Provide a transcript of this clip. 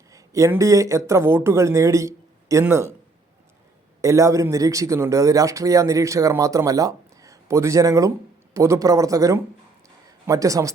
NDA എത്ര വോട്ടുകൾ നേടി എന്ന് എല്ലാവരും നിരീക്ഷിക്കുന്നുണ്ട്. അത് രാഷ്ട്രീയ നിരീക്ഷകർ മാത്രമല്ല, പൊതുജനങ്ങളും പൊതുപ്രവർത്തകരും മറ്റ്.